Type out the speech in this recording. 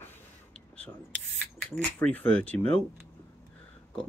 So it's only 330mm. Got